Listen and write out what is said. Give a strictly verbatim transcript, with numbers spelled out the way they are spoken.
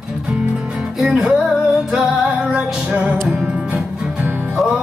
In her direction. Oh.